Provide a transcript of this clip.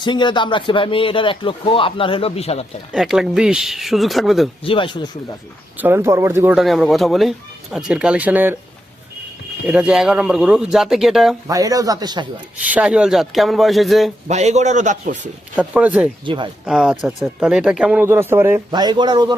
সিঙ্গেলের দাম রাখছি ভাই আমি এটার 1 লক্ষ আপনার হলো 20,000 টাকা। 1,20,000, সুযোগ থাকবে তো? জি ভাই, সুযোগ সুবিধা আছে। চলেন পরবর্তী গরুটা নিয়ে আমরা কথা বলি। আজকের কালেকশনের এটা যে 11 নম্বর গরু, জাতে কি এটা? ভাই এটাও জাতের শাহিওয়াল। শাহিওয়াল জাত। কেমন বয়স হয়েছে? ভাই এগোড়ারও দাঁত পড়ছে। দাঁত পড়েছে? জি ভাই। আচ্ছা আচ্ছা, তাহলে এটা কেমন ওজন আসতে পারে? ভাই এগোড়ার ওজন